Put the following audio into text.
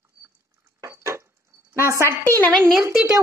நான் சட்டினவே நிறுத்திட்டே.